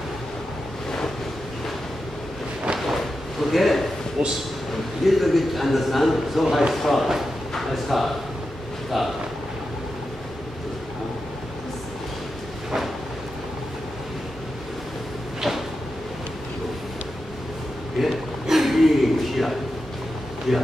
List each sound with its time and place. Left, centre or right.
2.8 s slam: centre
4.2 s a man's voice: centre
5.0 s a man's voice: centre
15.5 s drawer open or close: centre
17.9 s a sound: centre